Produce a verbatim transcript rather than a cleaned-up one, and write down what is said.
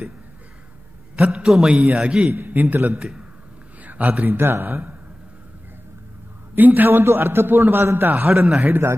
ತತ್ವಮಯಿಯಾಗಿ ನಿಂತಳಂತೆ. ಆದ್ರಿಂದ ಇಂತಹ ಒಂದು ಅರ್ಥಪೂರ್ಣವಾದಂತಹ ಹಾಡನ್ನ ಹೇಳಿದಾಗ.